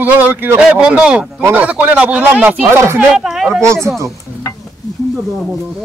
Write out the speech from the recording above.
এই বন্ধু, তুমি তো কিছু কইলে না, বুঝলাম না, চুপচাপ ছিলে। আরে বলছি তো।